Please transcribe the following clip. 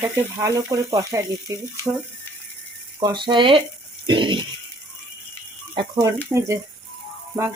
এটাকে ভালো করে কষায় নিচ্ছি, বুঝছো? কষায়ে এখন এই যে মাংস।